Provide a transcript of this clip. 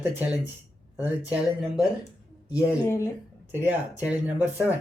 அடுத்த சேலஞ்ச், அதாவது challenge number 7. 7. சரியா? Challenge number 7.